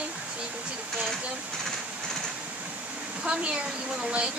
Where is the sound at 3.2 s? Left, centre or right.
Right.